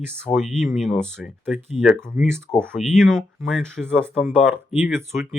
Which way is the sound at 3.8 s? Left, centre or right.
Centre.